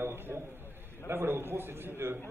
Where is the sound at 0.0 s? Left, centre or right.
Right.